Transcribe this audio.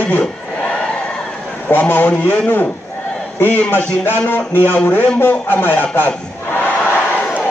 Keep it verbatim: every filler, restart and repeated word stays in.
Hivyo, kwa maoni yenu, hii mashindano ni ya urembo ama ya kazi?